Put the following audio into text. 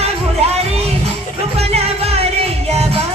Murari Gopala ಬಾರಯ್ಯ.